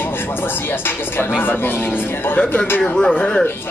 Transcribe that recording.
Bada bing, bada boom. That's that nigga real hair.